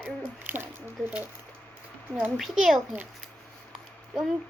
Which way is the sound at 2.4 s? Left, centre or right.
Centre.